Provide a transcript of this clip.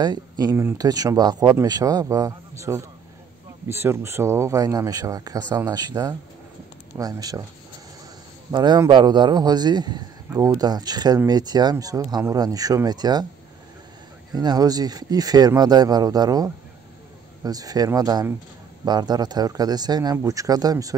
Иммунитетшон бақувват мешавад ва мисол бисёр гусолаҳо вай намешавад, касал нашида вай мешавад. Барои он, бародаро, ҳозир говда чӣ хел метия, мисол ҳамонро нишон метия. Ина ҳозир и фермадай, бародаро, ҳозир фермада ҳамин бардара тайёр кардаеста. Ина бучкада мисол.